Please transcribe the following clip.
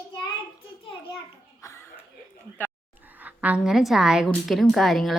അങ്ങനെ ചായ കുടിക്കലും കാര്യങ്ങളൊക്കെ.